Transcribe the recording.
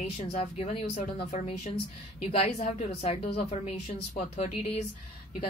I've given you certain affirmations. You guys have to recite those affirmations for 30 days. You can